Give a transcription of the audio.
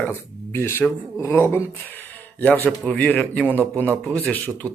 Зараз більше робимо. Я вже провірив іменно по напрузі, що тут.